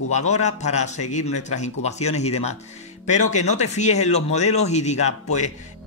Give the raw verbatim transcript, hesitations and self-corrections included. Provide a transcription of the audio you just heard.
Incubadoras para seguir nuestras incubaciones y demás. Pero que no te fíes en los modelos y digas, pues.